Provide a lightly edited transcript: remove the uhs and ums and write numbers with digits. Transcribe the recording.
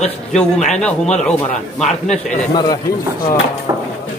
تجاوبوا معنا هما العمران، ما عرفناش علاش. الرحمن الرحيم.